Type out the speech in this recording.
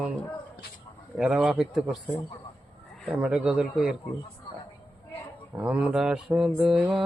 এরাও আপত্তি করছে, আমি একটা গজল কই আর কি। আমরা শুধু।